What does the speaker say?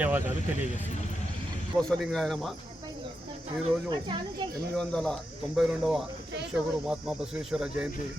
ధన్యవాదాలు తెలియజేస్తున్నాను. బసవలింగాయనమ ఈరోజు 892వ విశ్వగురు మహాత్మా బసవేశ్వర జయంతి.